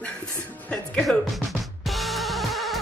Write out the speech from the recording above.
Let's go.